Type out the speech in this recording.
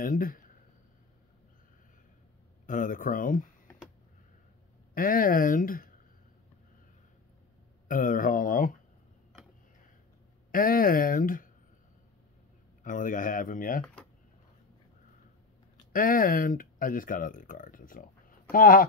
And another chrome. And another holo. And I don't think I have him yet. And I just got other cards, and so.